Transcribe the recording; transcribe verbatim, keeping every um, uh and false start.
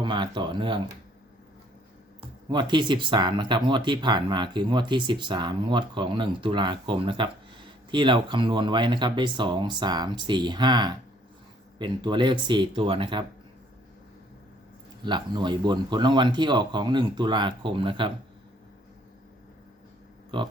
มาต่อเนื่อง งวดที่ สิบสาม นะครับ งวดที่ผ่านมาคืองวดที่ สิบสาม งวดของ หนึ่ง ตุลาคมนะครับ ที่เราคำนวณไว้นะครับได้ สอง สาม สี่ ห้า เป็นตัวเลข สี่ ตัวนะครับ หลักหน่วยบนผลรางวัลที่ออกของ หนึ่ง ตุลาคมนะครับ ก็